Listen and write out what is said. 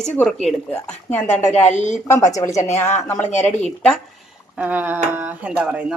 കുറുക്കിയെടുക്കുക. ഞാൻ എന്താണ്ട് ഒരു അല്പം പച്ച വെളിച്ചെണ്ണ നമ്മൾ ഞെരടിയിട്ട എന്താ പറയുക,